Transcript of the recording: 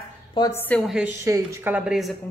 Pode ser um recheio de calabresa com